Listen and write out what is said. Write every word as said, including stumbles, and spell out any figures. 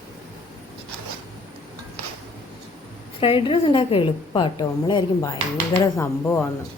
Fried rice ഉണ്ടാക്കാൻ എളുപ്പമാട്ടോ, നമ്മളായിരിക്കും ഭയങ്കര സംഭവമാണ്.